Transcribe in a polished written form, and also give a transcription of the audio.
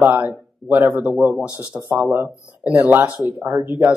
By whatever the world wants us to follow. And then last week, I heard you guys